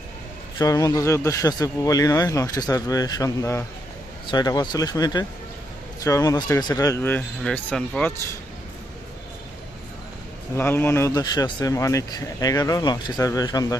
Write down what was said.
চরমন্তাজের উদ্দেশ্যে আছে পূবালী 9, লঞ্চটি ছাড়বে সন্ধ্যা 6টা 45 মিনিটে। চরমন্তাজ থেকে সেটা আসবে রেডসান 5। লালমনের উদ্দেশ্যে আছে মানিক 11, লঞ্চটি ছাড়বে সন্ধ্যা।